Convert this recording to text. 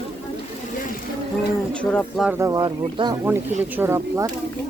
Çoraplar da var burada. 12'li çoraplar.